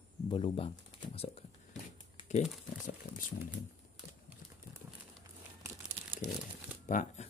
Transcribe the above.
Berlubang. Kita masukkan. Okey, kita masukkan, bismillahirrahmanirrahim. Okey, Pak.